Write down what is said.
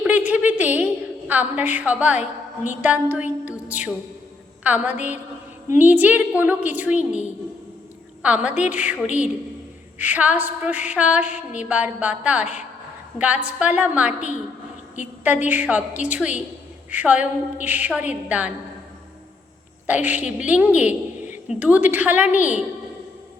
পৃথিবীতে আমরা সবাই নিতান্তই তুচ্ছ, আমাদের নিজের কোনো কিছুই নেই। আমাদের শরীর, শ্বাস প্রশ্বাস নেবার বাতাস, গাছপালা, মাটি ইত্যাদি সব কিছুই স্বয়ং ঈশ্বরের দান। তাই শিবলিঙ্গে দুধ ঢালা নিয়ে।